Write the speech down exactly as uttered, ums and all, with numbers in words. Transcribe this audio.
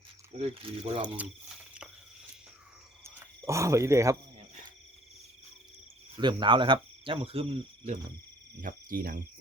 ไม่ได้กี่บล อ๋อไปเรื่อยครับ เริ่มหนาวแล้วครับย่ำเมื่อคืนเริ่มนี่ครับ จีหนัง